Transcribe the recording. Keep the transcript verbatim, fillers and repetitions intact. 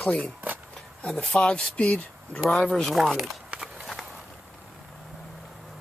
Clean. And the five-speed drivers wanted.